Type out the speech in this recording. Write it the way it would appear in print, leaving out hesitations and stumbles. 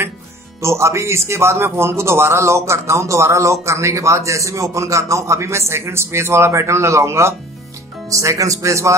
तो अभी इसके बाद मैं फोन को दोबारा लॉक करता हूँ। दोबारा लॉक करने के बाद जैसे मैं ओपन करता हूँ, अभी मैं सेकंड स्पेस वाला पैटर्न लगाऊंगा। सेकंड स्पेस वाला।